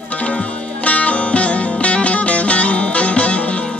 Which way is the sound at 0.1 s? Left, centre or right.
Left.